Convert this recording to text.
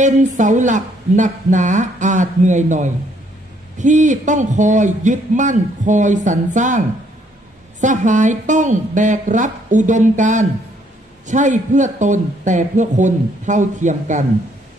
เป็นเสาหลักหนักหนาอาจเหนื่อยหน่อย ที่ต้องคอยยึดมั่นคอยสรรสร้าง สหายต้องแบกรับอุดมการณ์ ใช่เพื่อตนแต่เพื่อคนเท่าเทียมกัน